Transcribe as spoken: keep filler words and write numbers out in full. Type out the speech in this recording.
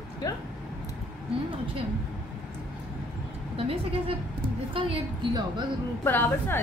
क्या? हम्म अच्छे हैं। पता नहीं इसे कैसे, इसका ये गीला होगा जरूर। बराबर से।